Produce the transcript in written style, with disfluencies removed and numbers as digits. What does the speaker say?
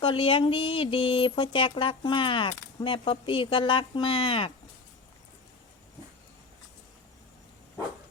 ก็เลี้ยงดีดีพ่อแจ็ครักมาก แม่ป๊อปปี้ก็รักมาก